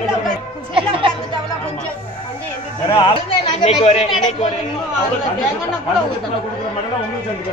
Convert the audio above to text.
இன்னைக்கு ஒரு.